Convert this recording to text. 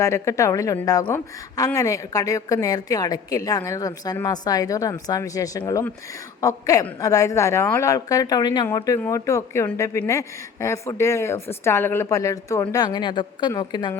ആൾക്കാരൊക്കെ ടൗണിലുണ്ടാകും. അങ്ങനെ കടയൊക്കെ നേരത്തെ അടയ്ക്കില്ല. അങ്ങനെ റംസാൻ മാസമായതോ റംസാൻ വിശേഷങ്ങളും ഒക്കെ, അതായത് ധാരാളം ആൾക്കാർ ടൗണിൽ അങ്ങോട്ടും ഇങ്ങോട്ടും ഒക്കെ ഉണ്ട്. പിന്നെ ഫുഡ് സ്റ്റാളുകൾ പലയിടത്തും ഉണ്ട്. അങ്ങനെ അതൊക്കെ നോക്കി ഞങ്ങൾ.